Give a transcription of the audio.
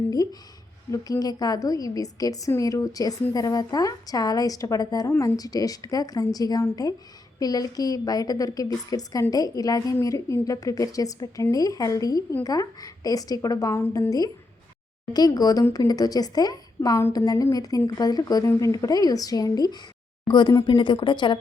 లుకింగే కాదు, ఈ బిస్కెట్స్ మీరు చేసిన తర్వాత చాలా ఇష్టపడతారు. మంచి టేస్ట్గా క్రంచీగా ఉంటాయి. పిల్లలకి బయట దొరికే బిస్కెట్స్ కంటే ఇలాగే మీరు ఇంట్లో ప్రిపేర్ చేసి పెట్టండి. హెల్దీ ఇంకా టేస్టీ కూడా బాగుంటుంది. గోధుమ పిండితో చేస్తే బాగుంటుందండి. మీరు దీనికి బదులు గోధుమ పిండి కూడా యూస్ చేయండి. గోధుమ పిండితో కూడా చాలా.